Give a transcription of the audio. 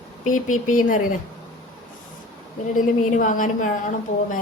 P P P എന്ന് പറയുന്നത്. ഇതിനിടയിൽ മീൻ വാങ്ങാനും വേണം.